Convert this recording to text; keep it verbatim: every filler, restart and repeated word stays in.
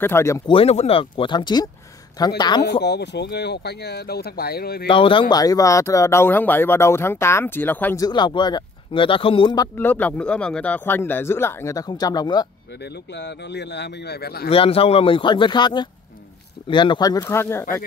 Cái thời điểm cuối nó vẫn là của tháng chín, tháng tám. Có một số người họ khoanh đầu tháng bảy rồi thì đầu tháng bảy và đầu tháng bảy và đầu tháng tám chỉ là khoanh giữ lọc thôi anh ạ. Người ta không muốn bắt lớp lọc nữa mà người ta khoanh để giữ lại, người ta không chăm lọc nữa. Rồi đến lúc là nó liền là mình lại vét lại. Viền xong là mình khoanh vết khác nhé. Ừ. Liền là khoanh vết khác nhé.